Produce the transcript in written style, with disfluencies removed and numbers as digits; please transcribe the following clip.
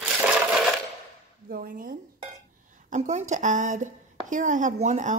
Going in. I'm going to add, here I have 1 ounce.